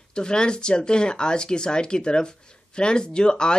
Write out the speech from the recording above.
तो फ्रेंड्स, चलते हैं आज की साइट की तरफ। फ्रेंड्स, जो आज